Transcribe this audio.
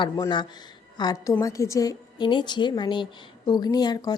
পারবো না। আর তোমাকে যে এনেছে, মানে অগ্নি আর।